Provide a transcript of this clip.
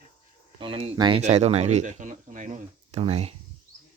ตรงนั้น ไหนใส่ตรงไหนพี่ แต่ข้างในนู่น ตรงไหน